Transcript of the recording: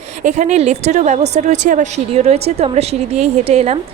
এখানে লিফটেরও ব্যবস্থা রয়েছে, আবার সিঁড়িও রয়েছে। তো আমরা সিঁড়ি দিয়েই হেঁটে এলাম।